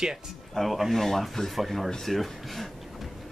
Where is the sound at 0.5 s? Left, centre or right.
Centre.